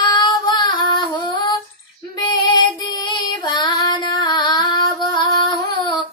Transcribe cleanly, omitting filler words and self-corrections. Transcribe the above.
Bedi बनावहु।